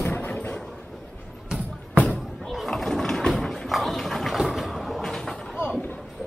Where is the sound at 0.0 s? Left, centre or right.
Left.